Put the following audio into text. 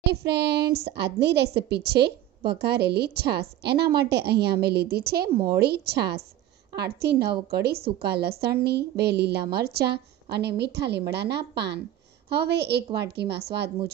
Friends, આજની recipe છે વઘારેલી છાશ. એના માટે અહીંયા મેં લીધી છે મોળી છાશ, 8થી 9 કળી સૂકા લસણની, 2 લીલા મરચાં અને મીઠા લીમડાના પાન. હવે એક વાટકીમાં સ્વાદ મુજબ.